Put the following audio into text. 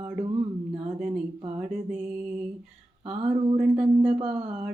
நாதனை பாடுதே. ஆரூரன் தந்த.